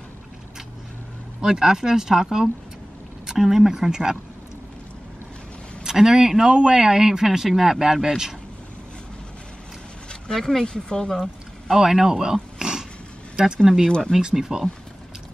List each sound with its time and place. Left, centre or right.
1.4 s speech: centre
5.9 s speech: centre
10.3 s speech: centre
10.6 s speech: centre
11.7 s speech: centre
13.8 s speech: centre
14.3 s speech: centre